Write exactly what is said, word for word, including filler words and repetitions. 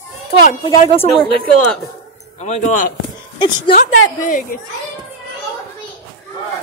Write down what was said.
Come on, we gotta go somewhere. No, let's go up. I wanna go up. It's not that big. It's